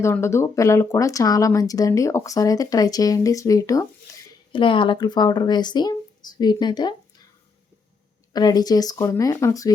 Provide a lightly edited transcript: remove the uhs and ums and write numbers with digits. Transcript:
ఉండదు. పిల్లలకు కూడా చాలా మంచిదండి. ఒకసారి అయితే ట్రై చేయండి స్వీటు. ఇలా యాలకుల పౌడర్ వేసి స్వీట్ని అయితే రెడీ చేసుకోవడమే. మనకు.